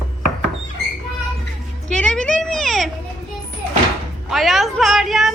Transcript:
Gelebilir miyim? Ayaz'la Aryan.